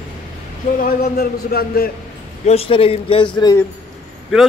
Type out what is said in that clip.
Şöyle hayvanlarımızı ben de göstereyim, gezdireyim. Biraz